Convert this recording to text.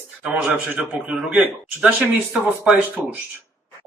To możemy przejść do punktu drugiego. Czy da się miejscowo spalić tłuszcz?